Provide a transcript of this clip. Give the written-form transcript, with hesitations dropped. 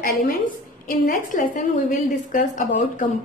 Elements. In next lesson we will discuss about